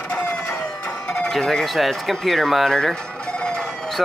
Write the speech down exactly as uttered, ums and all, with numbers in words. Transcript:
Just like I said, it's a computer monitor.